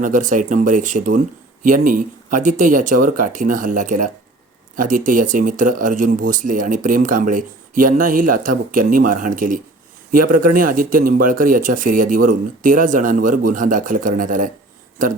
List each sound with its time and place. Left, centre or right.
0.0 s speech: right